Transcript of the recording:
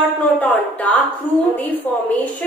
Short note on dark room, the formation.